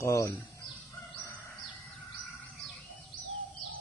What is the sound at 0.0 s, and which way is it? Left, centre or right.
Speech, left.